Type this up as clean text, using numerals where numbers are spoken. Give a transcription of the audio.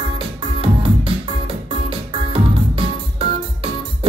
(no speech)